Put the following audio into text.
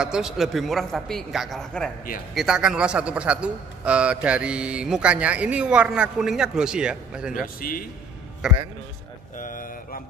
Lebih murah tapi nggak kalah keren. Iya. Kita akan ulas satu persatu dari mukanya. Ini warna kuningnya glossy ya, Mas Rendra. Glossy. Keren. Terus lampu.